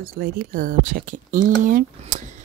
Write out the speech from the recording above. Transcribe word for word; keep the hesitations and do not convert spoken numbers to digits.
It's Lady Love checking in.